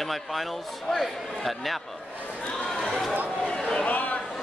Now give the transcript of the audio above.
Semifinals at Napa.